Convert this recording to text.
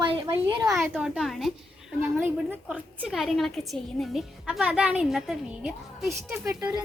വലിയൊരു വാഴത്തോട്ടമാണ്. അപ്പം ഞങ്ങൾ ഇവിടുന്ന് കുറച്ച് കാര്യങ്ങളൊക്കെ ചെയ്യുന്നുണ്ട്. അപ്പോൾ അതാണ് ഇന്നത്തെ വീഡിയോ. അപ്പോൾ ഇഷ്ടപ്പെട്ടവർ